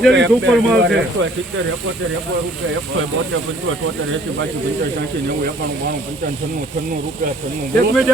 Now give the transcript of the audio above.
Super માલ છે. 170, 71, 71 રૂપિયા, 172, 75, 74, 80, 82, 85, 80, 90, 91, 92, 95, 96, 96 રૂપિયા, 96. એક મિનિટ.